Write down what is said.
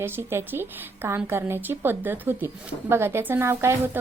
अशी त्याची काम करण्याची पद्धत होती. बघा, त्याचं नाव काय होतं?